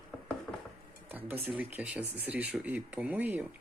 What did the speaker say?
Так, базилик я зараз зріжу і помию.